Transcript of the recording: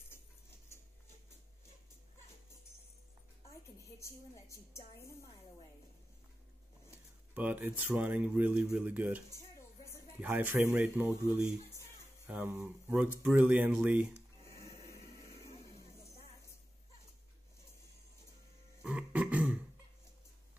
I can hit you and let you die in a mile away. But it's running really, really good. The high frame rate mode really works brilliantly.